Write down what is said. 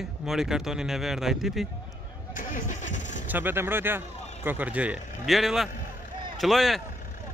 Mori kartonin e verdhë ai tipi. Ça bëhet mbrojtja? Kokër gjëje. Bjeri vlla. Qëlloje.